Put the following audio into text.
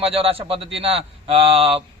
समाजावर अशा पद्धतीनं.